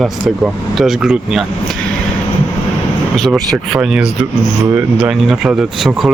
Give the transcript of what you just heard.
Też grudnia. Zobaczcie, jak fajnie jest w Danii, naprawdę to są